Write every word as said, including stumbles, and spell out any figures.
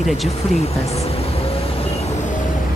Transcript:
De Freitas.